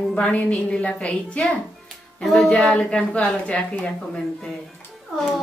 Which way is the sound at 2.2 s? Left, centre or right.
Centre.